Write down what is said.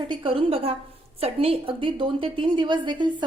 करून बघा. चटणी अगदी 2 ते 3 दिवस देखील.